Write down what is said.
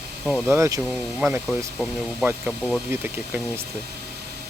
Ну, до речі, у мене колись, пам'ятаю, у батька було дві такі каністри.